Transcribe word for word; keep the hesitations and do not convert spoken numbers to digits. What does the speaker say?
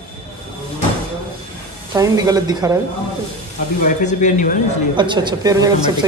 Time भी गलत दिखा रहा है। अभी वाईफाई से पेयर नहीं हुआ ना इसलिए। अच्छा अच्छा, पेयर हो जाएगा तो सब सही।